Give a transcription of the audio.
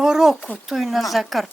Року туй на Закарпатті.